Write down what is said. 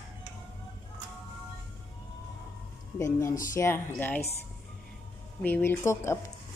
Ganyan siya, guys. We will cook up.